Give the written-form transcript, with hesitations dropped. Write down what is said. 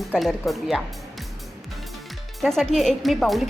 Colour करूया. त्यासाठी एक मी बाऊल.